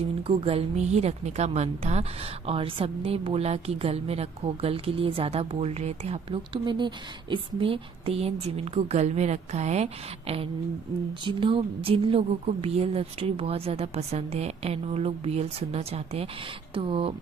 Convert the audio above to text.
Jimin को girl में ही रखने का मन था और सबने बोला कि गर्ल में रखो, गर्ल के लिए ज़्यादा बोल रहे थे आप लोग, तो मैंने इसमें ते एंड जिमिन को गर्ल में रखा है। एंड जिन लोगों को BL love story बहुत ज़्यादा पसंद है एंड वो लोग बीएल सुनना चाहते हैं तो।